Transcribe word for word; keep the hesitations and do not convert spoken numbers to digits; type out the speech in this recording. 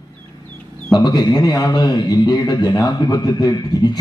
നമുക്ക് എങ്ങനെയാണ് ഇന്ത്യയുടെ ജനാധിപത്യത്തെ തിരിച്ചു